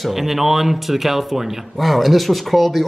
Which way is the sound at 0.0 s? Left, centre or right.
Centre.